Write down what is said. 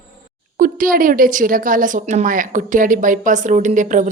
കുറ്റ്യാടിയുടെ ചിരകാല സ്വപ്നമായ Kuttiadi bypass റോഡിന്റെ പ്രവൃത്തി.